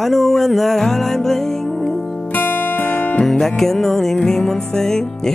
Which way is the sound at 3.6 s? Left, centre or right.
Centre.